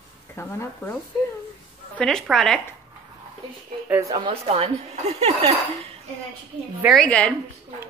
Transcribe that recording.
Coming up real soon. Finished product is almost gone. Very good.